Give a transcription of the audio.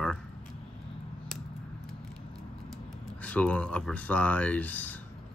Swollen upper thighs.